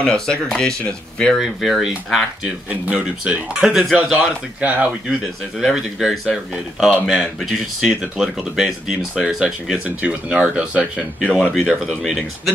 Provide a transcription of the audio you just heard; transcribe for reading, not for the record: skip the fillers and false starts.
No, segregation is very, very active in NoDupe City. This is honestly kind of how we do this. Everything's very segregated. Oh man, but you should see the political debates the Demon Slayer section gets into with the Naruto section. You don't want to be there for those meetings. The